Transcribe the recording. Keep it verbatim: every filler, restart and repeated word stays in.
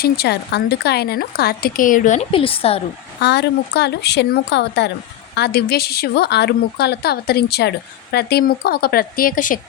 రక్షించారు. అందుకే ఆయనను కార్తికేయుడు అని పిలుస్తారు. ఆరు ముఖాలు షణ్ముఖ అవతారం. ఆ దివ్య శిశువు ఆరు ముఖాలతో అవతరించాడు. ప్రతి ముఖం ఒక ప్రత్యేక శక్తి.